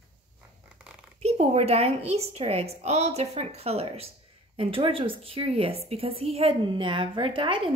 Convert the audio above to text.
People were dyeing Easter eggs all different colors, and George was curious because he had never dyed an